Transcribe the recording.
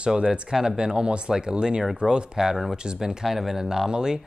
So that it's kind of been almost like a linear growth pattern, which has been kind of an anomaly.